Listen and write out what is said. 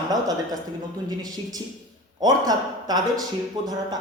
আমরাও তাদের কাছ থেকে নতুন জিনিস শিখছি। অর্থাৎ তাদের শিল্পধারাটা।